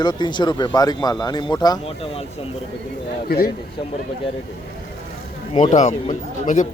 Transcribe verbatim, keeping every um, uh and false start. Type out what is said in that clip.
Kilo तीनशे रुपये बारीक माल. आणि मोठा? मोठा माल शंभर रुपये किलो. किती? कॅरेट आहे, शंभर रुपये कॅरेट आहे. मोठा म्हणजे.